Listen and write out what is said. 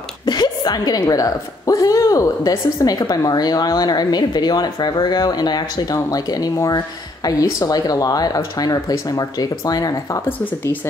This I'm getting rid of. Woohoo! This is the Makeup by Mario eyeliner. I made a video on it forever ago and I actually don't like it anymore. I used to like it a lot. I was trying to replace my Marc Jacobs liner and I thought this was a decent